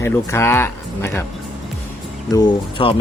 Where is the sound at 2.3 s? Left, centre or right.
Centre.